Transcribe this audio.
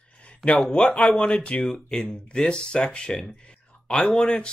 Now, what I want to do in this section, I want to